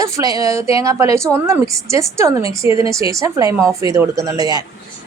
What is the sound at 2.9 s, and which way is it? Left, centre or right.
A woman's voice, centre.